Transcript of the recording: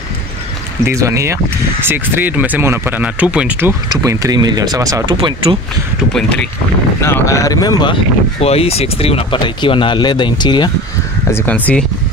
This one here, CX-3, tumesema unapata na 2.2 2.3 million, sawa sawa, 2.2 2.3. Now remember, kwa hii CX-3 unapata ikiwa na leather interior, as you can see.